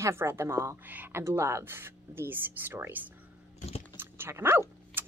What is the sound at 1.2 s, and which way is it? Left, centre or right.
Speech, right.